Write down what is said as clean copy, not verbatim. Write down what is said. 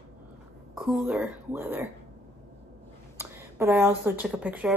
Cooler weather. But I also took a picture.